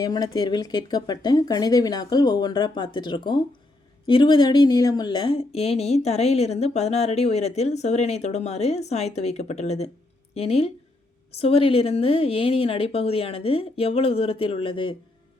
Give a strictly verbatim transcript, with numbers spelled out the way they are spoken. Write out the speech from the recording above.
நியமன தேர்வில் கேட்கப்பட்ட கணித வினாக்கள் ஒவ்வொன்றாக பார்த்துட்டு இருக்கோம். இருபது அடி நீளமுள்ள ஏணி தரையிலிருந்து பதினாறு அடி உயரத்தில் சுவரினை தொடுமாறு சாய்த்து வைக்கப்பட்டுள்ளது. எனில் சுவரிலிருந்து ஏணியின் அடிப்பகுதியானது எவ்வளவு தூரத்தில் உள்ளது?